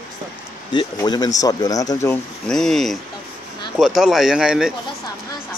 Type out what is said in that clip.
นี่โอ้โหยังเป็นสดอยู่นะครับท่านผู้ชมนี่ ขวดเท่าไหร่ยังไงเนี่ย ขวดละ35